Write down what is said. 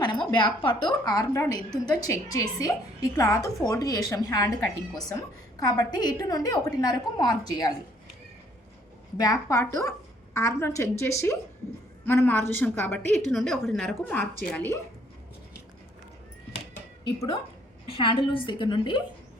మనము back part arm round ఎంత ఉందో చెక్ చేసి ఈ క్లాత్ ఫోల్డ్ చేసాం హ్యాండ్ కటింగ్ కోసం. కాబట్టి ఇటు నుండి 1.5కు మార్క్ చేయాలి. Back part arm round check చేసి మనం మార్క్ చేసాం కాబట్టి ఇటు నుండి 1.5కు మార్క్ చేయాలి. ఇప్పుడు హ్యాండ్ లూజ్ దగ్గర నుండి.